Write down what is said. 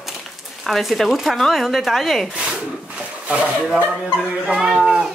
A ver si te gusta, ¿no? Es un detalle. A partir de ahora voy a tener que tomar.